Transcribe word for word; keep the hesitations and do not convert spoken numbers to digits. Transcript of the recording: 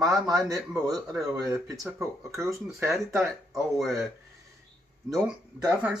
Meget, meget nem måde at lave pizza på. At købe sådan en færdig dej, og øh, nogen, der er faktisk